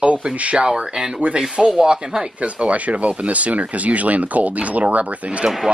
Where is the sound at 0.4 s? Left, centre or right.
Right.